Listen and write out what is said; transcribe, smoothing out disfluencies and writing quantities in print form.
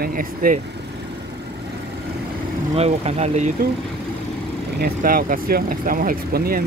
En este nuevo canal de YouTube. En esta ocasión estamos exponiendo.